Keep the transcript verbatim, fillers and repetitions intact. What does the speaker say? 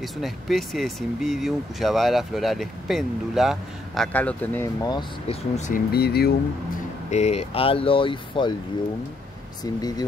Es una especie de Cymbidium cuya vara floral es péndula. Acá lo tenemos, es un Cymbidium eh, aloifolium. Cymbidium.